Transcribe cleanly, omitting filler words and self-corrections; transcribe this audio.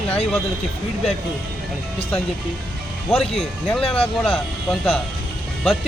న్యాయవాదులకి feedback అని ఇప్పిస్తా అని చెప్పి వారికి నెల నెలా కూడా కొంత భత్యం.